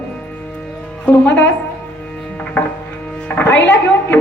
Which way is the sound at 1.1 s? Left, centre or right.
Left.